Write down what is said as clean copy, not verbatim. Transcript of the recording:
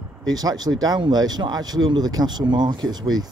It's actually down there. It's not actually under the Castle Market as we